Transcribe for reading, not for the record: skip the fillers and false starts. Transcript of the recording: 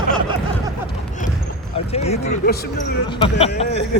아, 태현이 몇십 년을 했는데.